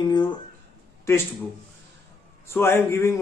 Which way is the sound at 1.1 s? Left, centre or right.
Centre.